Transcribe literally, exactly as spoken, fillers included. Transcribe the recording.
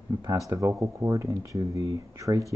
Past the vocal cord into the trachea.